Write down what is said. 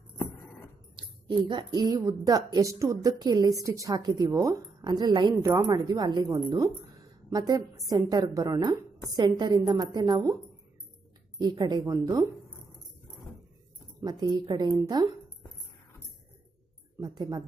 ಈಗ ಈ ಉದ್ದ ಎಷ್ಟು ಉದ್ದಕ್ಕೆ ಇಲ್ಲಿ ಸ್ಟಿಚ್ ಹಾಕಿದೀವೋ, ಅಂದರೆ ಲೈನ್ ಡ್ರಾ ಮಾಡಿದೀವೋ ಅಲ್ಲಿಗೊಂದು, ಮತ್ತೆ ಸೆಂಟರ್ಗೆ ಬರೋಣ. ಸೆಂಟರಿಂದ ಮತ್ತೆ ನಾವು ಈ ಕಡೆಗೊಂದು, ಮತ್ತೆ ಈ ಕಡೆಯಿಂದ ಮತ್ತೆ.